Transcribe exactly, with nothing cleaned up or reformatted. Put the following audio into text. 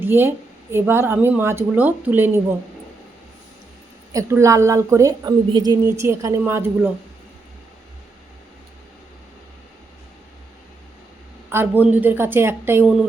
দিয়ে এবার আমি মাছগুলো তুলে নিব। একটু লাল লাল করে আমি ভেজে নিয়েছি এখানে মাছগুলো। আর বন্ধুদের কাছে একটাই অনুরোধ।